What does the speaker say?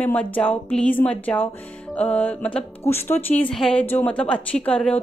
मत जाओ, प्लीज़ मत जाओ। मतलब कुछ तो चीज़ है जो मतलब अच्छी कर रहे हो।